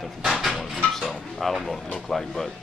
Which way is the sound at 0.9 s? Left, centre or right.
Centre.